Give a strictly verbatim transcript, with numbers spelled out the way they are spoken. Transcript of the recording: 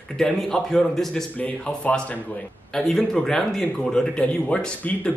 to tell me up here on this display how fast I'm going. I've even programmed the encoder to tell you what speed to